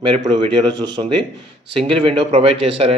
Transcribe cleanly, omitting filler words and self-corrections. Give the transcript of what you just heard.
మీరు ఇప్పుడు వీడియోలో చూస్తుంది single window provide చేశారు.